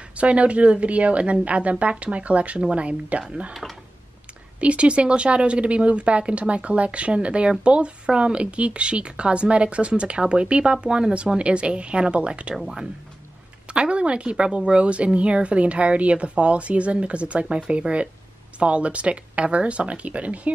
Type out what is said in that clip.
So I know to do the video and then add them back to my collection when I'm done. These two single shadows are going to be moved back into my collection. They are both from Geek Chic Cosmetics. This one's a Cowboy Bebop one, and this one is a Hannibal Lecter one. I really want to keep Rebel Rose in here for the entirety of the fall season because it's like my favorite fall lipstick ever, so I'm going to keep it in here.